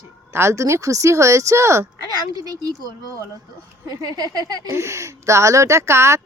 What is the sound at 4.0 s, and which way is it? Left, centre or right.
Speech, right.